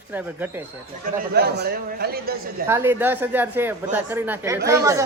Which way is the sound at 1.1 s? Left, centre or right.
Right.